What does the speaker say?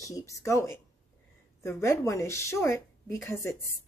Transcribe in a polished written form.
Keeps going. The red one is short because it